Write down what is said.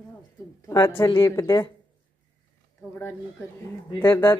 अच्छा, लीप दे। थोड़ा न्यू कर ले। तेरे।